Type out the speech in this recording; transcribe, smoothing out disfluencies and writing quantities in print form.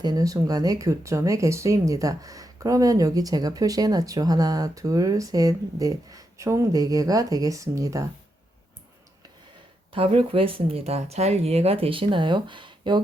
되는 순간의 교점의 개수입니다. 그러면 여기 제가 표시해놨죠. 하나, 둘, 셋, 넷. 총 4개가 되겠습니다. 답을 구했습니다. 잘 이해가 되시나요? 여기